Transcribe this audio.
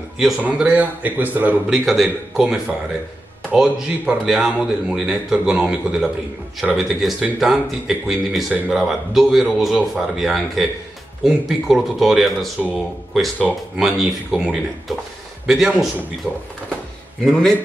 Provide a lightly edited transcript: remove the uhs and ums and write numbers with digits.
Io sono Andrea e questa è la rubrica del come fare. Oggi parliamo del mulinetto ergonomico della Prym. Ce l'avete chiesto in tanti e quindi mi sembrava doveroso farvi anche un piccolo tutorial su questo magnifico mulinetto. Vediamo subito. Il mulinetto